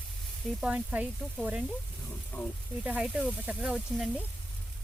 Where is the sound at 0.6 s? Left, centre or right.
Centre.